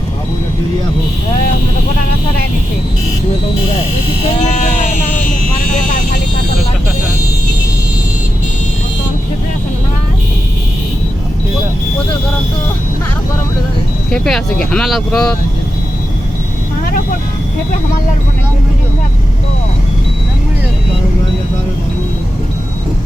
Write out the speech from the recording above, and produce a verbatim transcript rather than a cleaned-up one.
বাবুরা টেরিয়া হোক। হ্যাঁ, আমরা গোটা রাস্তা নিছে। তুমি তো মুড়ায়। বেকার খালি কাতার লাগবে। খেপে আছে কি হামালা উপরত? পাহাড়ের উপর খেপে হামার লাগবে না। তো।